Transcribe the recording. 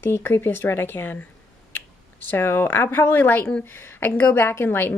The creepiest red I can. So I'll probably lighten, I can go back and lighten